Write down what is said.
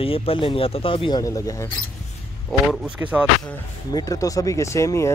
ये पहले नहीं आता था, अभी आने लगा है। और उसके साथ मीटर तो सभी के सेम ही है।